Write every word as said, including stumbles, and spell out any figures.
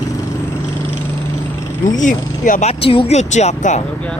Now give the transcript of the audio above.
여기, 야, 마트 여기였지, 아까. 여기야.